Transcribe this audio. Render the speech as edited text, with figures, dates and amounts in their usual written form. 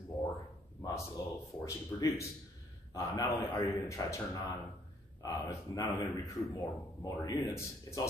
More muscle force you can produce. Not only are you going to try to turn on, it's not only going to recruit more motor units, it's also